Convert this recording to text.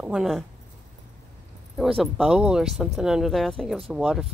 There was a bowl or something under there. I think it was a water.